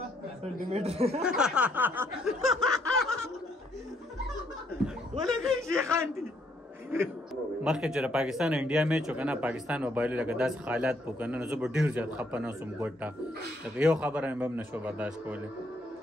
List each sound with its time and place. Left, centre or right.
0.7 s speech: centre
1.2 s snicker: centre
5.2 s chuckle: centre
7.6 s speech: centre